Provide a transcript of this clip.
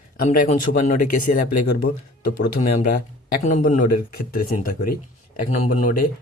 আমরা এখন সুপার নোডে কেসিএল অ্যাপ্লাই করব। তো প্রথমে আমরা 1 নম্বর নোডের ক্ষেত্রে চিন্তা করি। 1 নম্বর নোডে